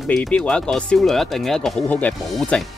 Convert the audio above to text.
未必話一個銷量一定嘅一個好好嘅保證。